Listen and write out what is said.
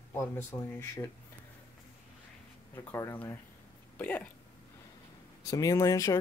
A lot of miscellaneous shit. There's a car down there. But yeah. So me and Landshark